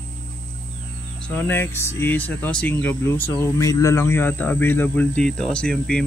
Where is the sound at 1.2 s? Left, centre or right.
Centre.